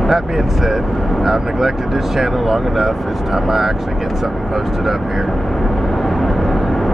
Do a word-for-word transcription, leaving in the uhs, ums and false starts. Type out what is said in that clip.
That being said, I've neglected this channel long enough. It's time I actually get something posted up here.